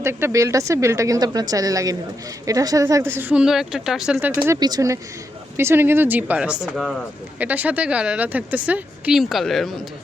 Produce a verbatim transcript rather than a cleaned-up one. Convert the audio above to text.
একটা বেল্ট আছে, বেল্টটা কিন্তু আপনার চাইলে লাগিয়ে নেবেন। এটার সাথে থাকতেছে সুন্দর একটা টার্সেল থাকতেছে, পিছনে পিছনে কিন্তু জিপার আছে। এটার সাথে গারারা থাকতেছে ক্রিম কালারের মধ্যে।